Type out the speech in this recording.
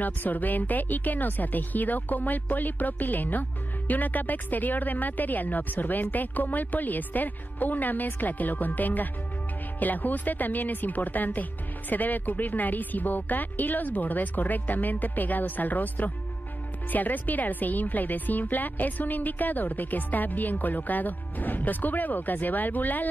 Absorbente y que no sea tejido como el polipropileno y una capa exterior de material no absorbente como el poliéster o una mezcla que lo contenga. El ajuste también es importante. Se debe cubrir nariz y boca y los bordes correctamente pegados al rostro. Si al respirar se infla y desinfla, es un indicador de que está bien colocado. Los cubrebocas de válvula.